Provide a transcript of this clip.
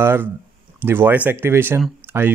Are the voice activation. I